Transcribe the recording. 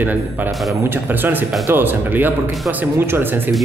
para muchas personas y para todos en realidad, porque esto hace mucho a la sensibilidad.